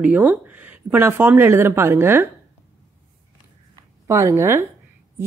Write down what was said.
முடியும். இப்போ நான் ஃபார்முலா எழுதுறேன் பாருங்கள். பாருங்கள்.